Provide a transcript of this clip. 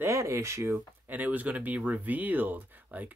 That issue, and it was going to be revealed, like,